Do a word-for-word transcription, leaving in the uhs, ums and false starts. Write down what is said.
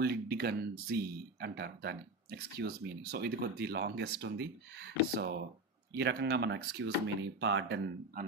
అంటారు దాన్ని, excuse మీని. So ఇది కొద్ది లాంగెస్ట్ ఉంది. సో ఈ రకంగా మనం ఎక్స్క్యూజ్ మీని, పార్డన్.